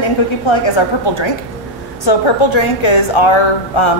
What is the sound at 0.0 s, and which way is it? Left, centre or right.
A woman's voice, left.